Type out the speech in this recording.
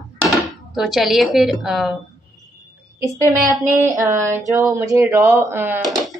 तो चलिए फिर इस पर मैं अपने जो मुझे रॉ।